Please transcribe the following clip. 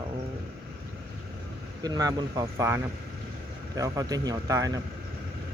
ขึ้นมาบนขอบฝานะครับ แล้วเขาจะเหี่ยวตายนะครับ